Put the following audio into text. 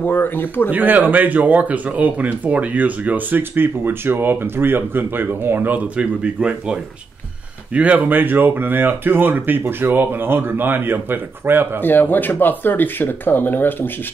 Were, and you put them You had a major orchestra opening 40 years ago. 6 people would show up, and 3 of them couldn't play the horn. The other 3 would be great players. You have a major opening now, 200 people show up, and 190 of them play the crap out of the horn. Which about 30 should have come, and the rest of them should